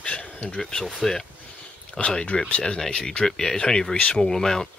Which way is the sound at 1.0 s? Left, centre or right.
Centre.